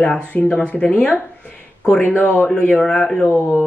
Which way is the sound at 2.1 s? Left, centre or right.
Left.